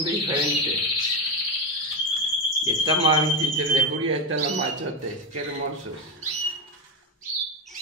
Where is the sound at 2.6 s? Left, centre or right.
Centre.